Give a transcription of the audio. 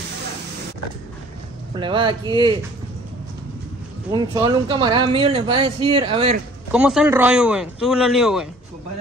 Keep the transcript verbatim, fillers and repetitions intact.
Le va aquí un solo, un camarada mío les va a decir, a ver, ¿cómo está el rollo, güey? Tú lo lío, güey.